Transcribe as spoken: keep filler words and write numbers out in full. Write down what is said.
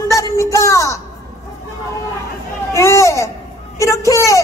달입니까? 예, 이렇게.